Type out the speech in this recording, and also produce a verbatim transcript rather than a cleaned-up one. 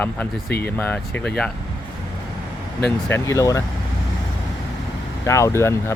สามพันซีซีมาเช็คระยะ หนึ่งแสนกิโลนะ เก้า เดือนครับ